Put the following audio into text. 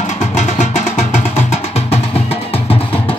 (no speech)